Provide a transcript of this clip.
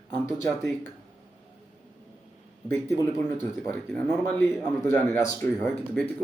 আন্তর্জাতিক ব্যক্তি বলে পরিণত হতে পারে কিনা। নর্মালি আমরা তো জানি রাষ্ট্রই হয়, কিন্তু ব্যতিক্রম।